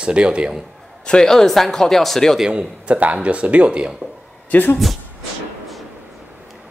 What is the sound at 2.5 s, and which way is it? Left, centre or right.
Speech, right.